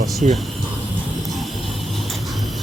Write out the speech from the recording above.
Pasuje.